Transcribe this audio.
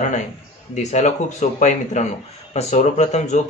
आहे. दिसायला खूप सोपं आहे मित्रांनो, पण सर्वप्रथम जो